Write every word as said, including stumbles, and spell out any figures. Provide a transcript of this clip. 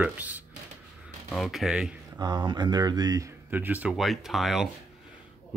Strips. Okay, um, and they're the they're just a white tile.